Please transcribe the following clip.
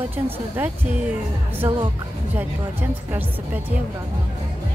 Полотенце дать и в залог взять полотенце, кажется, 5 евро одно.